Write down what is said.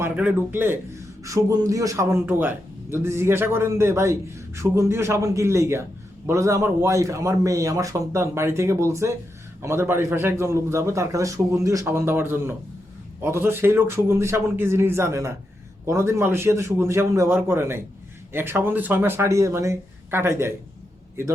মার্কেটে ঢুকলে সুগন্ধীয় সাবান টোগায়। যদি জিজ্ঞাসা করেন দে ভাই সুগন্ধীয় সাবান কিনলেই গা, বলে যে আমার ওয়াইফ, আমার মেয়ে, আমার সন্তান বাড়ি থেকে বলছে আমাদের বাড়ির পাশে একজন লোক যাবে, তার কাছে সুগন্ধীয় সাবান দেওয়ার জন্য। অথচ সেই লোক সুগন্ধি সাবান কি জিনিস জানে না, কোনোদিন মালয়েশিয়াতে সুগন্ধি সাবান ব্যবহার করে নাই। এক সাবান দিয়ে 6 মাস ছাড়িয়ে মানে কাটাই দেয়। এই।